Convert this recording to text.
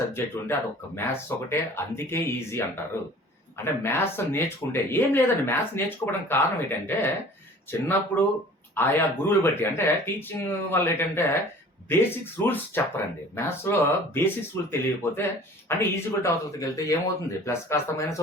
Subject ఉంటే అది ఒక మ్యాథ్స్ ఒకటే, అందుకే ఈజీ అంటారు. అంటే మ్యాథ్స్ నేర్చుకుంటే ఏం లేదండి. మ్యాథ్స్ నేర్చుకోవడం కారణం ఏంటంటే చిన్నప్పుడు ఆయా గురువులు బట్టి, అంటే టీచింగ్ వల్ల ఏంటంటే బేసిక్స్ రూల్స్ చెప్పరండి. మ్యాథ్స్లో బేసిక్స్ రూల్ తెలియకపోతే, అంటే ఈజీ అవతలకి వెళ్తే ఏమవుతుంది, ప్లస్ కాస్త మైనస్.